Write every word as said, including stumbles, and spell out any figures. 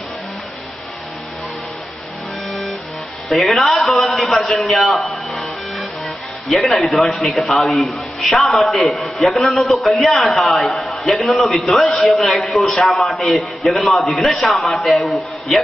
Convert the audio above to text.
તો યજ્ઞાત ભવંતી પર્જન્ય. યજ્ઞ વિધ્વંસની કથા આવી. શા માટે? યજ્ઞનું તો કલ્યાણ થાય, યજ્ઞનો વિધ્વંસ યજ્ઞ એટલું શા માટે? યજ્ઞમાં વિઘ્ન શા માટે આવ્યું?